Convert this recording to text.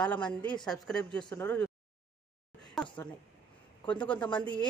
చాలామంది సబ్స్క్రైబ్ చేస్తున్నారు, వస్తున్నాయి. కొంతమంది.